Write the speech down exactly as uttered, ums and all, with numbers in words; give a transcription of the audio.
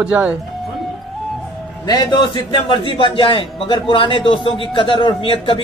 जाए। नए दोस्त जितने मर्जी बन जाएं, मगर पुराने दोस्तों की कदर और अहमियत कभी।